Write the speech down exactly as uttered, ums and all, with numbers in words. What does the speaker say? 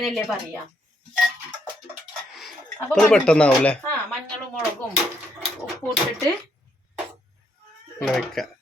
അങ്ങനെയല്ലേ പറയാ. അപ്പൊ അത് പെട്ടെന്നാവൂലേ? ആ, മഞ്ഞളും മുളകും ഉപ്പും ഇട്ടിട്ട് അങ്ങനെ വെക്ക.